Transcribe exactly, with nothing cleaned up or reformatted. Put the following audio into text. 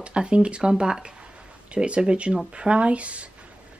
I think it's gone back to its original price.